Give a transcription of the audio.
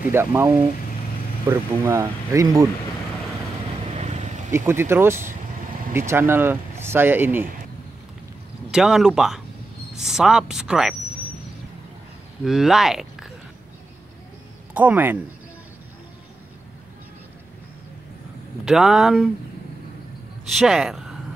Tidak mau berbunga rimbun. Ikuti terus di channel saya ini. Jangan lupa subscribe, like, komen, dan share.